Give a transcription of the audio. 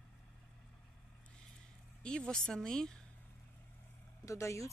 І восени додають.